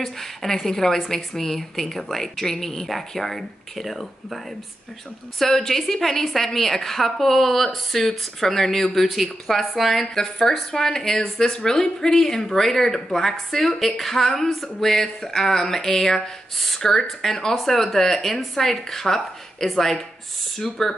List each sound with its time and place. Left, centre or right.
0.0 s speech: centre
5.4 s a woman's voice: centre
10.1 s speech: centre